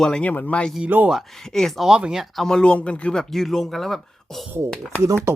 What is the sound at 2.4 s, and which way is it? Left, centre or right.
Speech, centre.